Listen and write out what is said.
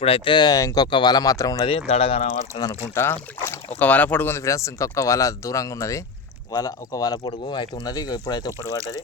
ఇప్పుడైతే ఇంకొక వల మాత్రం ఉన్నది, దడ కనబడుతుంది అనుకుంటా. ఒక వల పొడుగు ఉంది ఫ్రెండ్స్, ఇంకొక వల దూరంగా ఉన్నది. ఒక వల పొడుగు అయితే ఉన్నది. ఇప్పుడైతే ఒకటి పడ్డది.